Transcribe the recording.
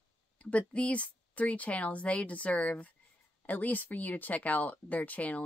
But these three channels, they deserve at least for you to check out their channel.